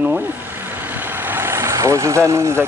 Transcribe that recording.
Nunes. O José Nunes.